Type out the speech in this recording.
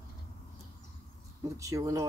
Look you.